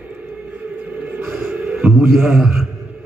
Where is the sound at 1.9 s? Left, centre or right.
Centre.